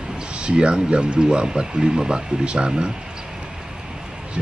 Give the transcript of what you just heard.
Siang jam 2.45 waktu di sana.